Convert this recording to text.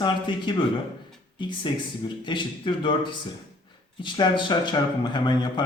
Artı 2 bölü x eksi 1 eşittir 4 ise içler dışlar çarpımı hemen yapar.